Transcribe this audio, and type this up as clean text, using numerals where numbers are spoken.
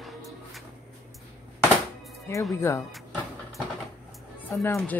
Here we go. So now I'm just